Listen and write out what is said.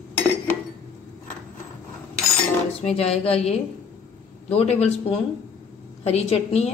और इसमें जाएगा ये 2 टेबलस्पून हरी चटनी है।